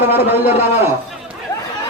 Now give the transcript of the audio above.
వారు బయలుదేరి రావాలి.